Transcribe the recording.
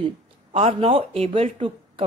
Are now able to